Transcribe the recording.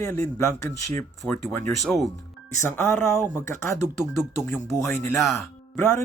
Lynn Blankenship, 41 years old. Isang araw, magkakadugtong-dugtong yung buhay nila. February.